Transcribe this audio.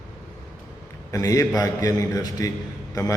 અને એ ભાગ્યની દ્રષ્ટિ તમારી.